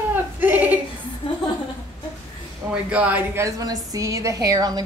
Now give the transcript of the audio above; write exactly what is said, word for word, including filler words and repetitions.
Thanks. Oh my god, you guys wanna see the hair on the